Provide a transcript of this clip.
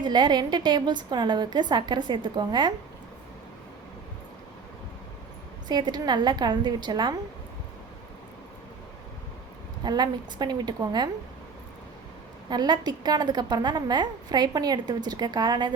இதில் 2 table spoon அளவுக்கு சர்க்கரை சேர்த்துக்கோங்க. சேர்த்துட்டு நல்லா கலந்து விட்டுடலாம். நல்லா மிக்ஸ் பண்ணி விட்டுக்கோங்க. நல்லா திக்கானதுக்கப்புறம் தான் நம்ம ஃப்ரை பண்ணி எடுத்து வச்சுருக்க காளானை.